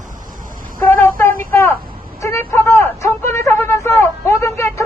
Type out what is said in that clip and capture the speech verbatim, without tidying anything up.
그러나 어떠합니까? 친일파가 정권을 잡으면서 모든 게.